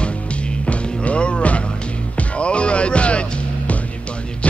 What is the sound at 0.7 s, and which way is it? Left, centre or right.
Music, left.